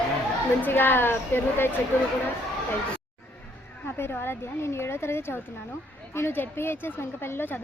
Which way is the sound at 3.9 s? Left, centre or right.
Left.